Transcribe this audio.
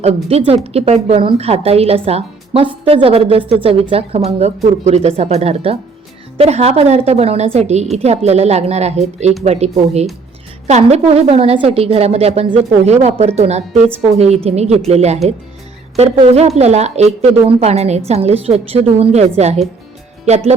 अगदी झटकीपट बनवून खाता येईल असा मस्त जबरदस्त चवीचा खमंग कुरकुरीत असा पदार्थ. तर हा पदार्थ बनवण्यासाठी इथे आपल्याला लागणार आहेत एक वाटी पोहे. कांदे पोहे बनवण्यासाठी घरामध्ये आपण जे पोहे वापरतो ना, तेच पोहे इथे मी घेतलेले आहेत. तर पोहे आपल्याला 1 ते 2 पाण्याने चांगले स्वच्छ धुवून घ्यायचे आहेत. यातलं